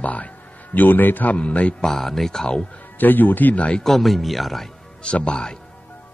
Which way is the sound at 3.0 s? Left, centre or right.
Left.